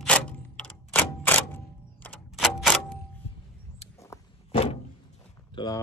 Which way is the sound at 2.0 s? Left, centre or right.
Centre.